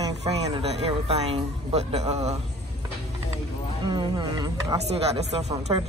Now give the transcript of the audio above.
I ain't fan of the everything but the I still got this stuff from Trader